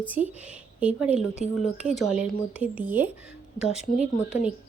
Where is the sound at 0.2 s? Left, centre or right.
Right.